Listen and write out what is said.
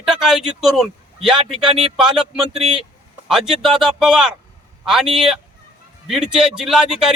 बैठक आयोजित करून या ठिकाणी पालकमंत्री अजितदादा पवार आणि बीडचे जिल्हाधिकारी.